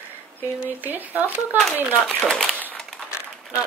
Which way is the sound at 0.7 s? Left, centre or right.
Right.